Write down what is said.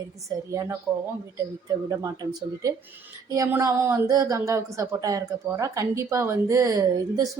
சரியான கோவம், வீட்டை விற்க விட மாட்டேன்னு சொல்லிட்டு யமுனாவும் வந்து கங்காவுக்கு சப்போர்ட்டாக இருக்க போகிறா. கண்டிப்பாக வந்து இந்த.